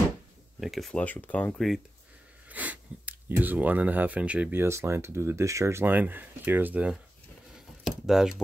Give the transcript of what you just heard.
Make it flush with concrete. Use 1.5 inch ABS line to do the discharge line. Here's the dashboard.